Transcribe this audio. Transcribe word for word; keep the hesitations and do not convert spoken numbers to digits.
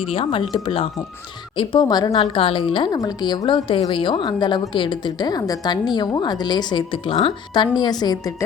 Multiple ஆகும். இப்போது மறுநாள் காலையில் நம்மளுக்கு எவ்வளோ தேவையோ அந்த அளவுக்கு எடுத்துகிட்டு அந்த தண்ணியவும் அதிலே சேர்த்துக்கலாம். தண்ணியை சேர்த்துட்டு.